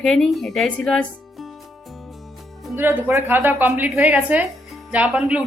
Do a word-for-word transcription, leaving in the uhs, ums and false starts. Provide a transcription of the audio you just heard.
খেয়ে নিই, এটাই ছিল আজ। বন্ধুরা, দুপুরে খাওয়া দাওয়া কমপ্লিট হয়ে গেছে, জামা প্যান্টগুলো।